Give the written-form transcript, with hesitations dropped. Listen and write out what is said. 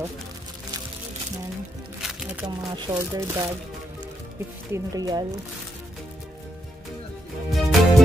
Yan. Itong mga shoulder bag, 15 riyal.